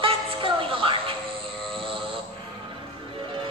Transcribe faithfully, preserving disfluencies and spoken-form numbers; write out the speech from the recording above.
That's gonna leave a mark.